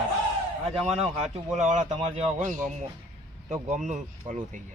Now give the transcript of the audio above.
આ જમાનામાં સાચું બોલવાવાળા તમારા જેવા હોય ને ગામમાં, તો ગામનું ભલું થઈ જાય.